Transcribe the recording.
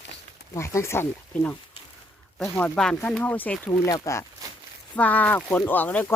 ว่าจังสั่นล่ะพี่น้อง ไปหอดบ้านขั้นเฮาใส่ถุงแล้วก็ ฟ้าขนออกเลยก่อน